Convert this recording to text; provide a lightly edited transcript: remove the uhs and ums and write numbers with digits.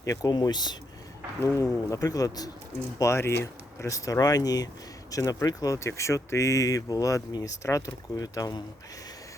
Якомусь, ну, наприклад, у барі, ресторані, чи, наприклад, якщо ти була адміністраторкою там.